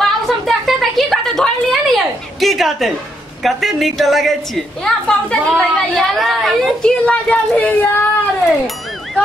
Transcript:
बाबू सब देखते त की कहते, धोइ लिए ने। की कहते, कते नीक त लगै छी। या बहुत नीक लगै यार। ई की लगल है यार?